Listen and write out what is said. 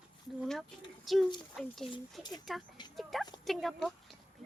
ดูครับจิ้งเป็นจริงติ๊กติ๊กตักติ๊กตักติ๊กตัก